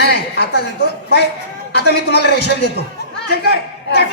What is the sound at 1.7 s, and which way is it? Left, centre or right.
A woman's voice, left.